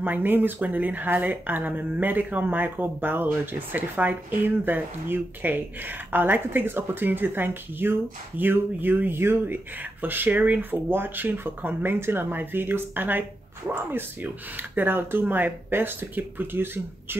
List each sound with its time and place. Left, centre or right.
0.0 s speech: right